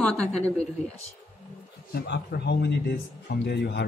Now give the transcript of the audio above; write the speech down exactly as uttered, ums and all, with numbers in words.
মত আকারে বের হয়ে আসে। Ma'am, after how many days from there you?